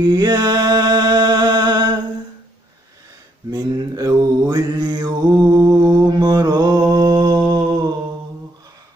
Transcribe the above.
من أول يوم راح.